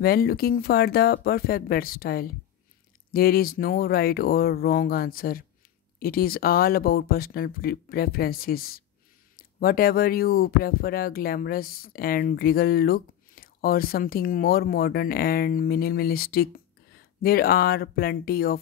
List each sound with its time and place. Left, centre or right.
0.0 s speech: left